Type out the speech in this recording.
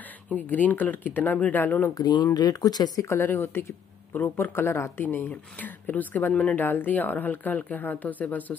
क्योंकि green colour कितना भी डालो ना, ग्रीन रेड कुछ ऐसी कलरें होती कि प्रॉपर कलर आती नहीं है। फिर उसके बाद मैंने डाल दिया और हल्के हल्के हाथों से बस।